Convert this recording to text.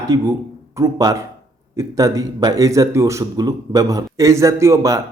টিবু, trooper ইত্যাদি বা এই জাতীয় ওষুধগুলো ব্যবহার। এই জাতীয় বা